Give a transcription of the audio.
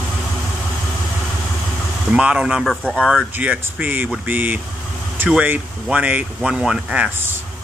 The model number for our GXP would be 281811S.